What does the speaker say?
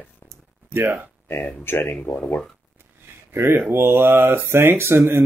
Yeah. And dreading going to work. Hear you. Well, thanks, and